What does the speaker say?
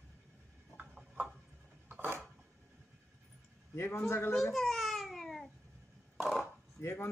ये कौन सा कलर है? ये कौन?